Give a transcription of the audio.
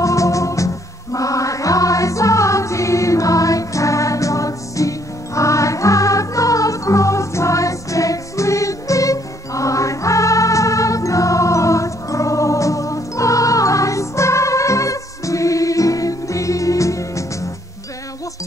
My eyes are dim, I cannot see. I have not brought my specs with me. I have not brought my specs with me. There was